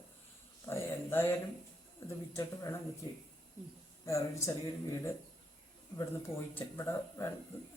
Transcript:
അപ്പം എന്തായാലും ഇത് വിറ്റിട്ട് വേണം എനിക്ക് വേറൊരു ചെറിയൊരു വീട് ഇവിടുന്ന് പോയിട്ട് ഇവിടെ.